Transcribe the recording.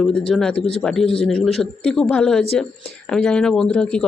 জন্য এত কিছু পাঠিয়েছো, জিনিসগুলো সত্যি খুব ভালো হয়েছে। আমি জানি না বন্ধুরা কী।